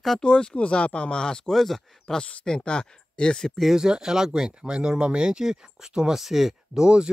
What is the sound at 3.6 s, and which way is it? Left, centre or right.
Speech, centre.